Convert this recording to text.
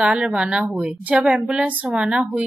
रवाना हुए। जब एम्बुलेंस रवाना हुई।